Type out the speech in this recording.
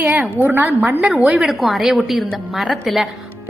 ஒரு நாள் மன்னர் ஓய்வெடுக்கும் அறையை ஒட்டி இருந்த மரத்துல